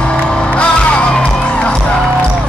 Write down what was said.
Oh.